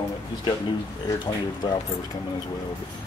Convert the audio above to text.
On it. He's got new air cleaner valve covers coming as well. But